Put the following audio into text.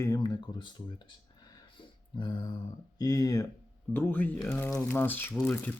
Їм не користуєтесь. І другий наш великий